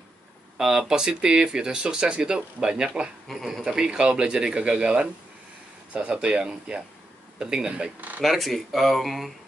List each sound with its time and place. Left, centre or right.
0.6 s speech: centre
3.3 s speech: centre
3.6 s speech: centre
8.2 s speech: centre